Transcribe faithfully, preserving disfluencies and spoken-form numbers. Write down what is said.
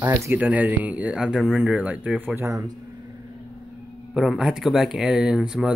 I have to get done editing. I've done render it like three or four times. But um, I have to go back and edit in some other.